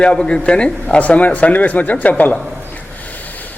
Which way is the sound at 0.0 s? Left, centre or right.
Centre.